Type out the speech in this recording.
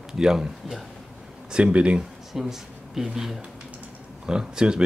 Young. Yeah. Same bedding. Since baby. Huh? Since.